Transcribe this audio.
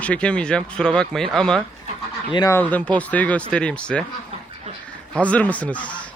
Çekemeyeceğim, kusura bakmayın ama yeni aldığım postayı göstereyim size. Hazır mısınız?